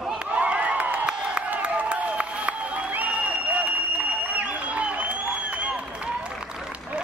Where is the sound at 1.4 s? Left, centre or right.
Right.